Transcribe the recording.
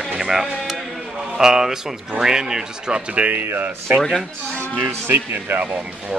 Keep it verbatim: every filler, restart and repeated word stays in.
Checking him out. Uh, this one's brand new, just dropped today. Uh, Sapient, Oregon? New Sapient album.